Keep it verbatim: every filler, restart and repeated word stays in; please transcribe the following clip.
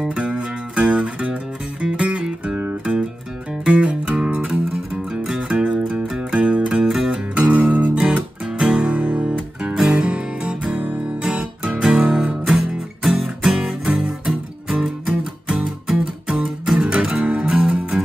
(no speech)